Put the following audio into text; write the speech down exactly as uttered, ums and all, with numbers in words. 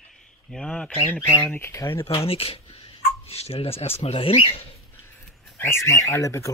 Ja, keine Panik, keine Panik. Ich stelle das erstmal dahin. Erstmal alle begrüßen.